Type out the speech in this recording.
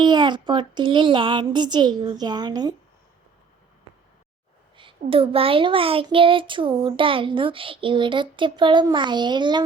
എയർപോർട്ടിൽ ലാൻഡ് ചെയ്യുകയാണ്. ദുബായിൽ ഭയങ്കര ചൂടായിരുന്നു. ഇവിടെ എത്തിയപ്പോൾ മഴയെല്ലാം.